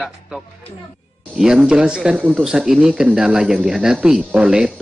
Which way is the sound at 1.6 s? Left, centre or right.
Right.